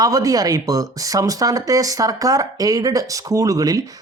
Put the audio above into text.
അവധി അറിയിപ്പ്. സംസ്ഥാനത്തെ സർക്കാർ എയ്ഡഡ് സ്കൂളുകളിൽ